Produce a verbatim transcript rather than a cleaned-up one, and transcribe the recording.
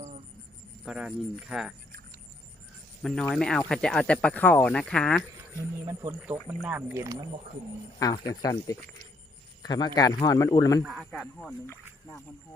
ปลานินค่ะ มันน้อยไม่เอาค่ะจะเอาแต่ปลาข้อนะคะ มื้อนี้มันฝนตกมันน้ำเย็นมันบ่ขึ้น เอาจังสั้นติคำอากาศร้อนมันอุ่นแล้วมัน ถ้าอากาศร้อนนี่น้ำร้อน